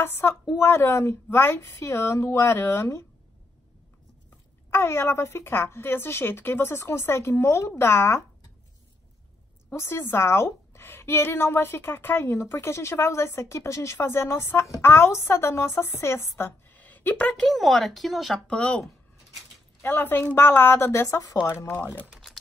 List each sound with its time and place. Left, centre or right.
0.0 s a woman's voice: left
4.6 s a woman's voice: left
9.7 s a woman's voice: left
17.3 s speech: centre
18.5 s speech: centre
19.8 s a woman's voice: left
22.1 s a sound: centre